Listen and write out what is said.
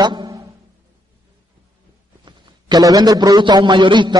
Que le vende el producto a un mayorista.